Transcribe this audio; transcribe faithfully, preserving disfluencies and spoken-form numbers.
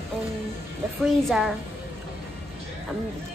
In the freezer. I'm